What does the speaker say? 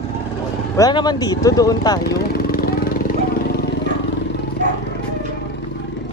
Wala naman dito, doon tayo.